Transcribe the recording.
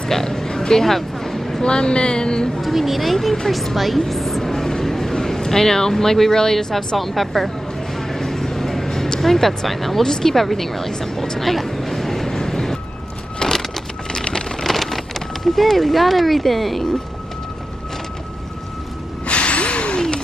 Good. We have lemon. Do we need anything for spice? I know, we really just have salt and pepper. I think that's fine though. We'll just keep everything really simple tonight. Okay. Okay, we got everything.